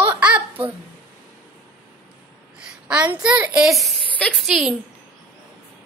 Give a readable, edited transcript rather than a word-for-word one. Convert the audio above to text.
Up. Answer is 16.